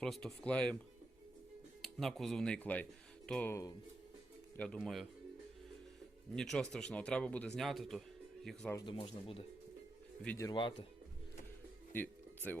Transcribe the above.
Просто вклеїмо на кузовний клей. То, я думаю, нічого страшного. Треба буде зняти, то їх завжди можна буде відірвати. І цей.